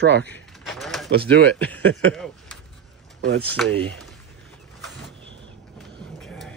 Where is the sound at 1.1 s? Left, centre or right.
Right.